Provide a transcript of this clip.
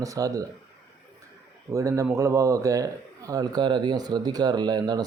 സാധ്യത. വീടിന്റെ മുകൾ ഭാഗമൊക്കെ ആൾക്കാരധികം ശ്രദ്ധിക്കാറില്ല. എന്താണ്?